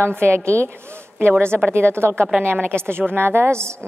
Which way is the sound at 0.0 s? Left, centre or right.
Right.